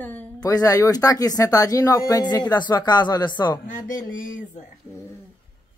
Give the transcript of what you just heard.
Pois é, e hoje tá aqui sentadinho no alpendezinho aqui da sua casa, olha só. Uma beleza.